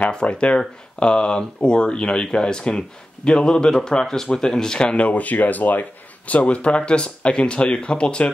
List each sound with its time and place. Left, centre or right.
0.0 s speech: left
4.7 s speech: left